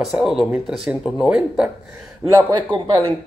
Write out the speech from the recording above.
Pasado, 2390. La puedes comprar en